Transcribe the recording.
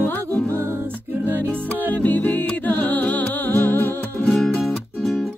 Hago más que organizar mi vida.